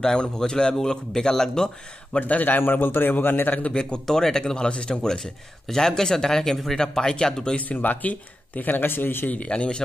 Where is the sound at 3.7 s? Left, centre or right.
Left.